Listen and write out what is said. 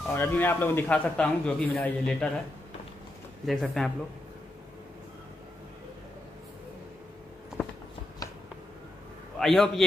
और अभी मैं आप लोगों को दिखा सकता हूँ जो भी मेरा ये लेटर है, देख सकते हैं आप लोग। I hope ये।